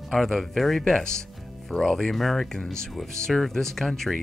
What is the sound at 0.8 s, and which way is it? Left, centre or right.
Speech, centre.